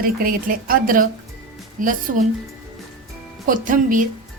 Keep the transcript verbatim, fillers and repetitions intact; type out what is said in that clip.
इकडे घेतले अद्रक, लसूण, कोथिंबीर.